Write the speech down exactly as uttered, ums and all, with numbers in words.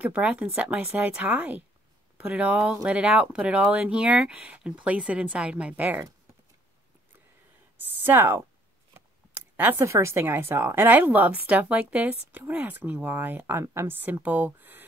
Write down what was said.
A breath and set my sights high. Put it all, let it out, put it all in here and place it inside my bear. So that's the first thing I saw. And I love stuff like this. Don't ask me why. I'm, I'm simple.